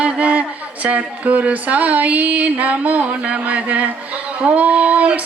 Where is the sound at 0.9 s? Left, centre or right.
Right.